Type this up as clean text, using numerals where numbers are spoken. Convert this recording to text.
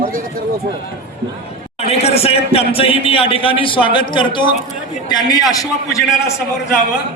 वाडेकर साहेब, त्यांचंही मी या ठिकाणी स्वागत करतो. त्यांनी अश्वपूजनाला समोर जावं.